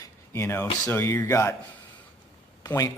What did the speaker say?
You know, so you got 0.0.